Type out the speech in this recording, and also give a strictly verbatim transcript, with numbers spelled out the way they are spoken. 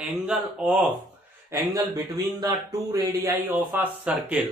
Angle of angle between the two radii of a circle.